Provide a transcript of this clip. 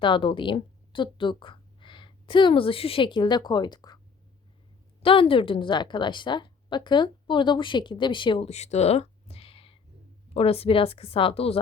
Daha dolayayım. Tuttuk. Tığımızı şu şekilde koyduk. Döndürdünüz arkadaşlar. Bakın burada bu şekilde bir şey oluştu. Orası biraz kısaldı.